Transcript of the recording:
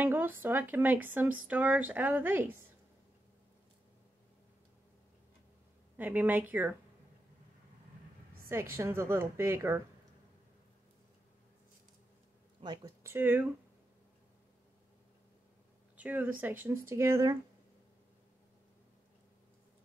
Triangles so I can make some stars out of these. Maybe make your sections a little bigger, like with two of the sections together.